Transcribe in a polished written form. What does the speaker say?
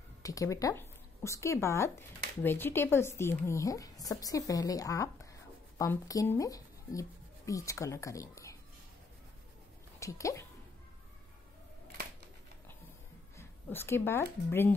ठीक है बेटा। उसके बाद वेजिटेबल्स दी हुई हैं। सबसे पहले आप पंपकिन में ये पीच कलर करेंगे, ठीक है। उसके बाद।